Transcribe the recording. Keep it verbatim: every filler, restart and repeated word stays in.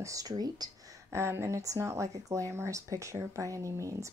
The street, um, and it's not like a glamorous picture by any means.